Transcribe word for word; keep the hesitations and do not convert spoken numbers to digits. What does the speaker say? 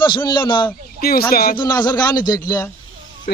তো শুনলে না। কি উস্তাদ? খালি শুধু নাচের গানই দেখলে।